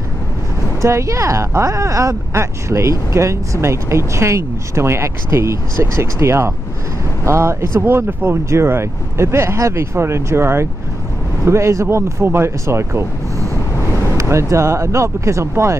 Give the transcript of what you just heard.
So yeah, I am actually going to make a change to my XT660R. It's a wonderful enduro, a bit heavy for an enduro, but it is a wonderful motorcycle. And not because I'm biased.